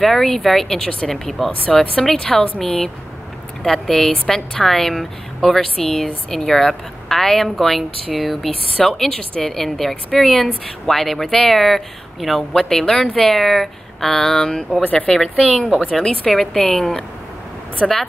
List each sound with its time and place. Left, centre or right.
0.0 s speech: centre
14.8 s speech: left
15.4 s speech: centre